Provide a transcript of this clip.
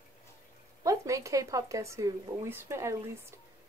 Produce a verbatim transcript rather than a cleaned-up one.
Let's make K-pop Guess Who, but we spent at least